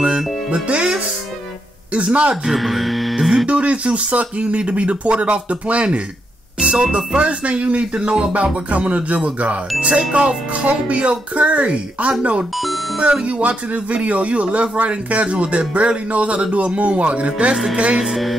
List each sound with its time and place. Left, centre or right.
0.7 s music: centre
2.0 s speech: right
2.4 s mains hum: centre
3.4 s speech: right
12.5 s music: centre
13.0 s speech: right
17.9 s speech: centre